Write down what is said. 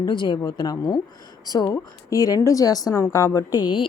చేయబోతున్నాము. సో ఈ రెండు చేస్తున్నాము కాబట్టి.